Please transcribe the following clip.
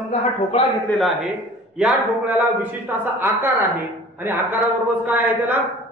समजा हा ठोकळा घेतलेला आहे, या ठोकळ्याला विशिष्ट असा आकार आहे आणि आकाराबरोबर काय आहे त्याला?